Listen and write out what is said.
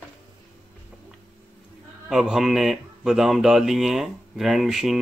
अब हमने बादाम डाल लिए हैं ग्राइंड मशीन।